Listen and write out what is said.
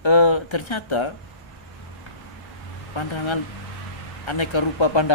Ternyata pandangan aneka rupa.